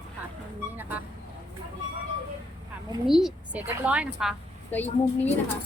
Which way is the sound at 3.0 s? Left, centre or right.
Centre.